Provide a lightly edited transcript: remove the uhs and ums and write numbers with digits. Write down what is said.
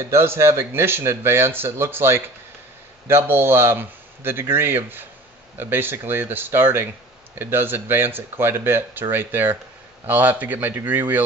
It does have ignition advance. It looks like double the degree of basically the starting. It does advance it quite a bit to right there. I'll have to get my degree wheel.